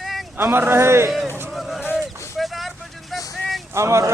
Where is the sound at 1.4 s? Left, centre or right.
Centre.